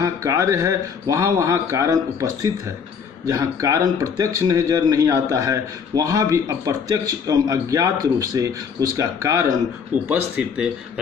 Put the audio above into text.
कार्य है वहाँ वहाँ कारण उपस्थित है। जहाँ कारण प्रत्यक्ष नजर नहीं आता है वहाँ भी अप्रत्यक्ष एवं अज्ञात रूप से उसका कारण उपस्थित।